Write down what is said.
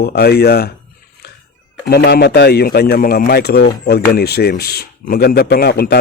Ay mamamatay yung kanyang mga microorganisms. Maganda pa nga kung